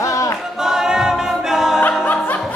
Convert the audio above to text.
Miami nights.